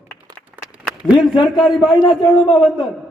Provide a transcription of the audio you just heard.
વીર સરકારી બાઈના ચરણોમાં વંદન.